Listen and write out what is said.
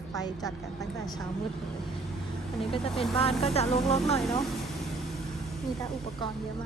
ไฟจัดกันตั้งแต่เช้ามืดเลย อันนี้ก็จะเป็นบ้านก็จะรกๆหน่อยเนาะ มีแต่อุปกรณ์เยอะมาก